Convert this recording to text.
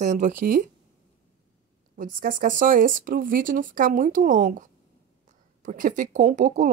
Aqui. Vou descascar só esse para o vídeo não ficar muito longo, porque ficou um pouco longo.